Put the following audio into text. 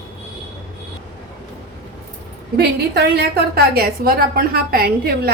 भेंडी तळण्याकरता गॅसवर आपण हा पॅन ठेवला.